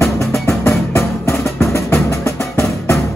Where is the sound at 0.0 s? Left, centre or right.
Left.